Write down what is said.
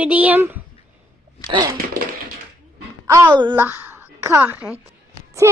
Edeyim. Allah kahret.